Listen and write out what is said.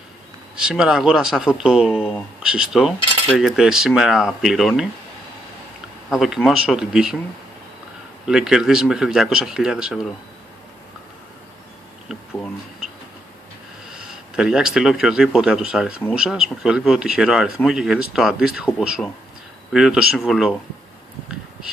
Σήμερα αγόρασα αυτό το ξυστό, λέγεται Σήμερα Πληρώνει. Θα δοκιμάσω την τύχη μου. Λέει κερδίζει μέχρι 200.000 ευρώ. Λοιπόν, ταιριάξτε λέει οποιοδήποτε από τους αριθμούς σας με οποιοδήποτε τυχερό αριθμό και κερδίστε το αντίστοιχο ποσό. Βρείτε το σύμβολο.